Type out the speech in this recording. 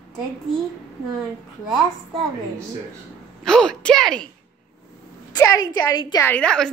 39 plus 7. 86. Oh, Daddy! Daddy, Daddy, Daddy, that was